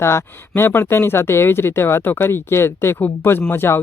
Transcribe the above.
હતા. મેં પણ તેની સાથે એવી જ રીતે વાતો કરી કે તે ખૂબ જ મજા આવતી.